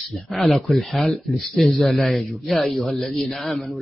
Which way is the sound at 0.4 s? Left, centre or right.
Centre.